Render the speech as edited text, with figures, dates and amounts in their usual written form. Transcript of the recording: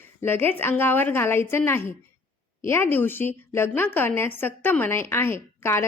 लगेच अंगावर घालायचं नाही. या दिवशी लग्न करण्यास सक्त मनाई आहे, कारण.